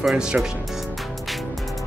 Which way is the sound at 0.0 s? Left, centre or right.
Centre.